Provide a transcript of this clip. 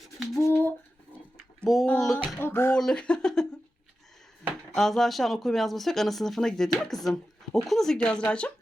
Bu. Boğurluk. Aa, ok. Boğurluk. Azra şu an okuma yazması yok. Ana sınıfına gidiyor değil mi kızım? Okul nasıl gidiyor Azra'cığım?